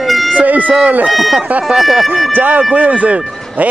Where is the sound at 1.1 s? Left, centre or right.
Centre.